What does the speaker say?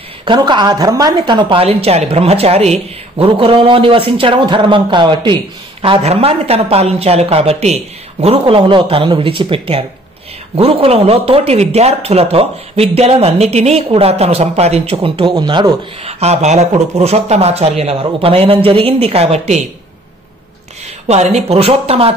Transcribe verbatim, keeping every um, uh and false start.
కనుక ఆ ధర్మాన్ని తను పాలించాలి. బ్రహ్మచారి గురుకులంలో నివసించడం ధర్మం కాబట్టి ఆ ధర్మాన్ని తను పాలించాలి కాబట్టి గురుకులంలో తనను విడిచిపెట్టారు. గురుకులంలో తోటి విద్యార్థులతో విద్యలనన్నిటినీ కూడా తను సంపాదించుకుంటూ ఉన్నాడు. ఆ బాలకుడు పురుషోత్తమాచార్యుల వారు ఉపనయనం జరిగింది కాబట్టి వారిని పురుషోత్తమా.